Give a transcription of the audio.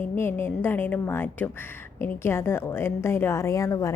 നിന്നെ എന്നെ എന്താണേലും മാറ്റും, എനിക്കത് എന്തായാലും അറിയാമെന്ന് പറയും.